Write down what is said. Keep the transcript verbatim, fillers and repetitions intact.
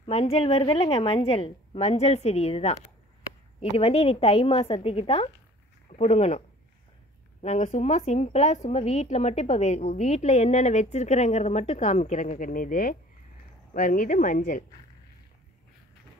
மஞ்சள் வருது இல்லைங்க, மஞ்சள் மஞ்சள் செடி இதுதான். இது வந்து இனி தை மாதத்துக்கு தான் பிடுங்கணும். நாங்கள் சும்மா சிம்பிளாக சும்மா வீட்டில் மட்டும் இப்போ வெ வீட்டில் என்னென்ன வச்சுருக்கிறேங்கிறத மட்டும் காமிக்கிறேங்க கண்ணு. இது பாருங்க, இது மஞ்சள்.